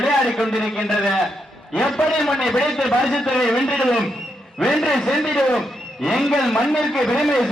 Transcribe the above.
விளையாடி கொண்டிருக்கின்றது. எப்படி மண்ணை பிடித்து பரிசு தொகை வென்றிடுவோம், வென்று சென்றிடுவோம். எங்கள் மண்ணிற்கு பெருமை.